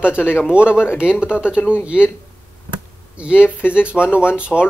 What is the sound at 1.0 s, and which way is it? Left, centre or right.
Speech, right.